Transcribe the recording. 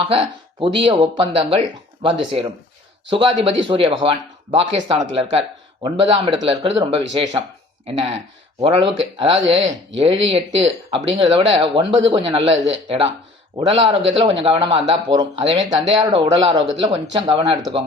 புதிய ஒப்பந்தங்கள் வந்து சேரும். சுகாதிபதி சூரிய பகவான் பாக்கியஸ்தானத்தில் இருக்கார். 9ஆம் இடத்துல இருக்கிறது ரொம்ப விசேஷம். என்ன ஓரளவுக்கு, அதாவது 7, 8 அப்படிங்கிறத விட 9 கொஞ்சம் நல்லது இடம். உடல் ஆரோக்கியத்தில் கொஞ்சம் கவனமாக இருந்தால் போதும். அதேமாதிரி தந்தையாரோட உடல் ஆரோக்கியத்தில் கொஞ்சம் கவனம் எடுத்துக்கோங்க.